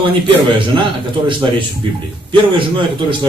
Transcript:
Не первая жена, о которой шла речь в Библии. Первой женой, о которой шла